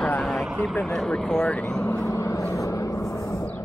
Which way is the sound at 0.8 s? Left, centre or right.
Centre.